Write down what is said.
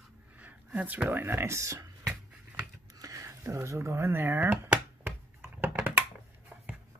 That's really nice. Those will go in there.